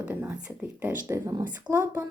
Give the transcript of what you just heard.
11. Теж дивимось клапан.